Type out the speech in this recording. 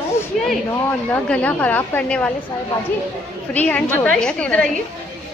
अल्लाह अल्लाह, गला ख़राब करने वाले सारे बाजी फ्री हैंड छोड़ दिया। इधर आइए।